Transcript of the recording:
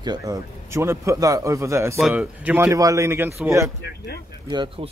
Do you want to put that over there? So well, do you mind if I lean against the wall? Yeah, of course.